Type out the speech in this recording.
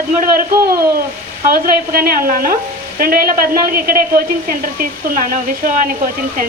13 వరకు హౌస్ వైఫ్గానే ఉన్నాను. 2014 ఇక్కడే కోచింగ్ సెంటర్ తీసుకున్నాను, విశ్వవాణి కోచింగ్ సెంటర్.